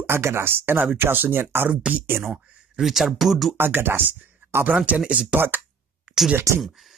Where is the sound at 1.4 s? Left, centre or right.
Right.